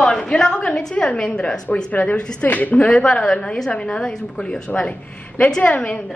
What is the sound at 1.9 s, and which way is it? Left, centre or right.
A woman's voice, left.